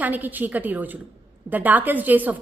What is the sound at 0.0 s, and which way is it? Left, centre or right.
A woman's voice, right.